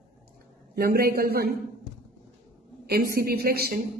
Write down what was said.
Lumbrical 1, MCP flexion.